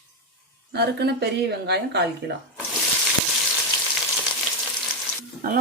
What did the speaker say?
நறுக்குன பெரிய வெங்காயம் 1/4 கிலோ. நல்லா.